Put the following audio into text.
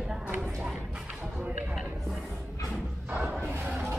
The ice.